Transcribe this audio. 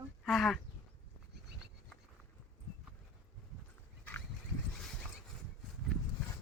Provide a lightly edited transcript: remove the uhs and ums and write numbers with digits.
હા હા.